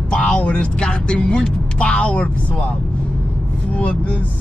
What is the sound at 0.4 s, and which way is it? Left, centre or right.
Speech, left.